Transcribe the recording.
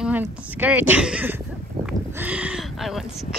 Want skirt. I want skirt.